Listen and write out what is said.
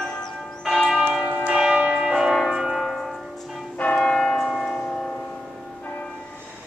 (no speech)